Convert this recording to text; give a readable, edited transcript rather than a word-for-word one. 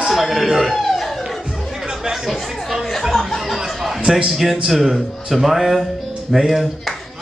Am I gonna do it? Thanks again to Maya.